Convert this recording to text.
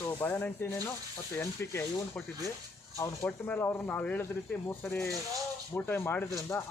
Bio 99 ಮತ್ತು NPK ಇವನ್ನ ಕೊಟ್ಟಿದ್ವಿ. ಅವ್ನು ಕೊಟ್ಟ ಮೇಲೆ ಅವರು ನಾವು ಹೇಳಿದ ರೀತಿ 3 ಸರಿ 3 ಟೈಮ್ ಮಾಡಿದ್ರಿಂದ.